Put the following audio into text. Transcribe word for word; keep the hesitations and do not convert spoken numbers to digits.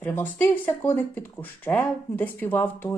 Примостився коник під кущем, де співав той.